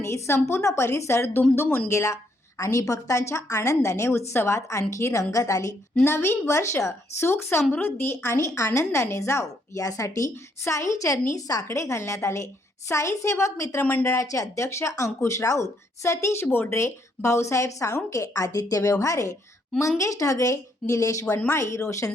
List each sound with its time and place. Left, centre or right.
0.0 s speech: left
6.1 s speech: left
13.8 s speech: left
14.1 s a woman's voice: left